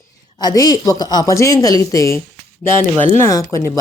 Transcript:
అదే ఒక అపజయం కలిగితే దానివలన కొన్ని.